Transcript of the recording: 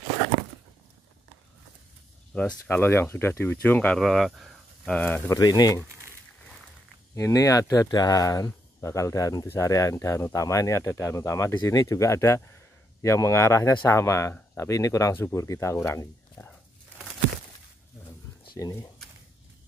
Terus kalau yang sudah di ujung karena seperti ini ada dahan, bakal dahan area dahan utama, ini ada dahan utama. Di sini juga ada yang mengarahnya sama, tapi ini kurang subur, kita kurangi. Sini.